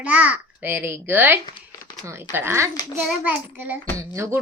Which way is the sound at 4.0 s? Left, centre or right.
Right.